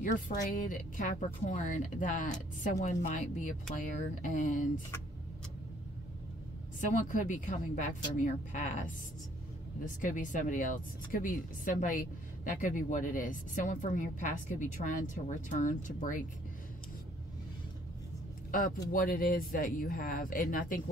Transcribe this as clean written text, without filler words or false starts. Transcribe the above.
You're afraid, Capricorn, that someone might be a player and someone could be coming back from your past. This could be somebody else. This could be somebody, that could be what it is. Someone from your past could be trying to return to break up what it is that you have. And I think